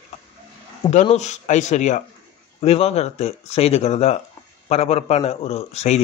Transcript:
தனுஷ் ஐஸ்வர்யா விவாகரத்து செய்துக்கிறதா பரபரப்பான ஒரு செய்தி.